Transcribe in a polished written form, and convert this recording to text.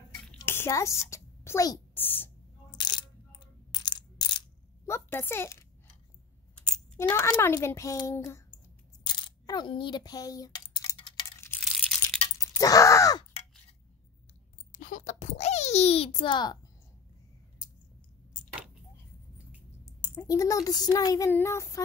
Just plates. Look, that's it. You know, I'm not even paying. I don't need to pay. Ah! The plates! Even though this is not even enough.